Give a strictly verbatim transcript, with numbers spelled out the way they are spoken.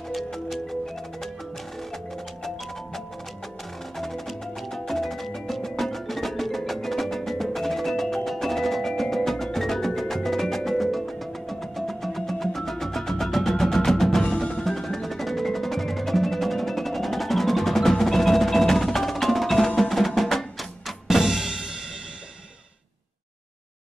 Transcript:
(no speech)